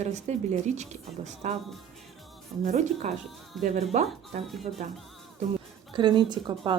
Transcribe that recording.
Росте біля річки або ставу. В народі кажуть, де верба, там і вода. Тому криниці копали.